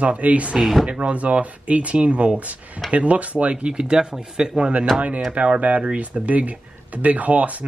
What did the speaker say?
Off AC, it runs off 18 volts. It looks like you could definitely fit one of the 9 amp hour batteries, the big Hoss.